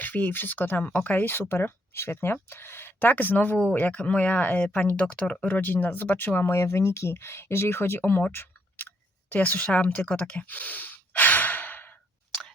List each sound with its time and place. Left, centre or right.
0.0 s speech: left
9.3 s speech: left
10.1 s sigh: left